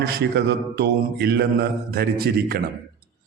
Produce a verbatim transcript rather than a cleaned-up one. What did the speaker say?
മാനുഷികത്വവും ഇല്ലെന്ന് ധരിച്ചിരിക്കണം.